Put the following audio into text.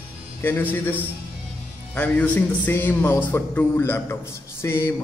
Can you see this? I'm using the same mouse for two laptops. Same.